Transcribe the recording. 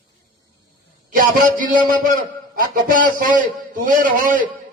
કે આપણા જિલ્લામાં પણ આ કપાસ હોય, તુવેર હોય.